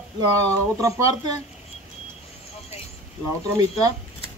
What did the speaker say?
La otra parte, la otra mitad.